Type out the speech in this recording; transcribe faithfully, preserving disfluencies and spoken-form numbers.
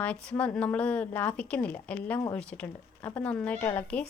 Maximum നമ്മൾ ലാഭിക്കുന്നില്ല, എല്ലാം ഒഴിച്ചിട്ടുണ്ട്. അപ്പം നന്നായിട്ട് ഇളക്കി.